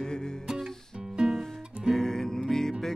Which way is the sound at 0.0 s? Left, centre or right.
Centre.